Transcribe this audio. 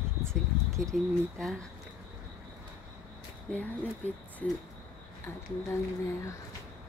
길입니다. 네, 하늘빛은 아름답네요.